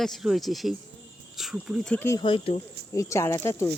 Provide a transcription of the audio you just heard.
গাছ রয়েছে, সেই সুপুরি থেকেই হয়তো এই চারাটা তৈরি।